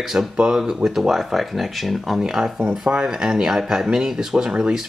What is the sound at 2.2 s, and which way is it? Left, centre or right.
Speech, centre.